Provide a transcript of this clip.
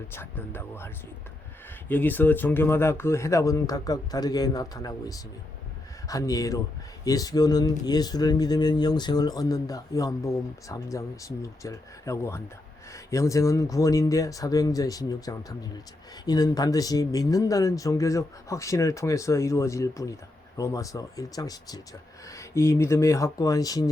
찾는다고 할 수 있다. 여기서 종교마다 그 해답은 각각 다르게 나타나고 있으며 한 예로 예수교는 예수를 믿으면 영생을 얻는다. 요한복음 3장 16절라고 한다. 영생은 구원인데 사도행전 16장 31절. 이는 반드시 믿는다는 종교적 확신을 통해서 이루어질 뿐이다. 로마서 1장 17절. 이 믿음의 확고한 신념.